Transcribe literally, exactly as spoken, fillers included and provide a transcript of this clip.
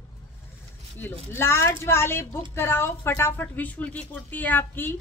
ये लो, लार्ज वाले बुक कराओ फटाफट, विशफुल की कुर्ती है आपकी।